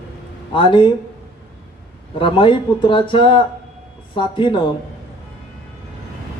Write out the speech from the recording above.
आणि रमाई पुत्राच्या साथीनं.